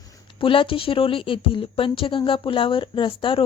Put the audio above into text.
पुलाची शिरोली येथील पंचगंगा पुलावर रस्ता.